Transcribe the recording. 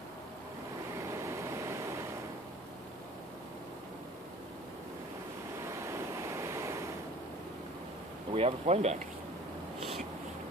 We have a flame back.